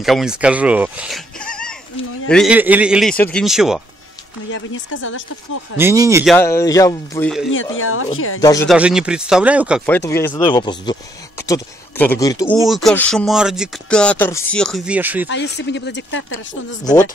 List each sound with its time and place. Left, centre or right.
0.0 s speech: centre
4.5 s speech: left
5.8 s speech: centre
6.2 s speech: centre
7.7 s speech: left
8.4 s speech: centre
8.6 s speech: centre
9.8 s speech: centre
12.6 s speech: centre
15.2 s speech: left
16.8 s speech: centre